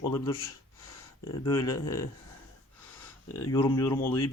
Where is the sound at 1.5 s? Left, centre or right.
Centre.